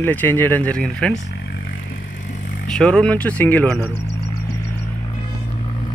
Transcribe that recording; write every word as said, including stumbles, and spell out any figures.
Change చేయడం జరిగింది friends. Showroom నుంచి సింగిల్ ఓనరు.